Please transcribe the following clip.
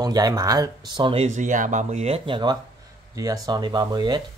Con giải mã Sony GA30S nha các bác. GA Sony 30S.